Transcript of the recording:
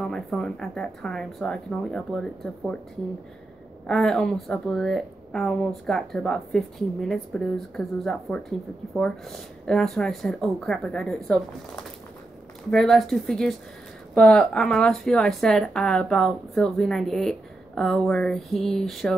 On my phone at that time, so I can only upload it to 14. I almost uploaded it. I almost got to about 15 minutes, but it was because it was at 14:54, and that's when I said, oh crap, I gotta do it. So, very last two figures. But on my last video, I said about Philip V98, where he showed.